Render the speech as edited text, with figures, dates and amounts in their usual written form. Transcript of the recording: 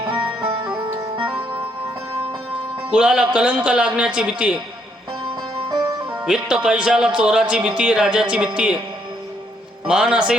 कुळाला कलंक लागण्याची भीती आहे, वित्त पैशाला चोराची भीती आहे, राजाची भीती आहे, मान असे.